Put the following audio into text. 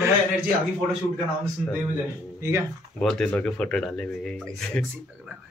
Energy आ गई photo shoot का नाम सुनते ही मुझे, ठीक है। बहुत दिन हो गए फोटो डाले हुए। सेक्सी लग रहा है।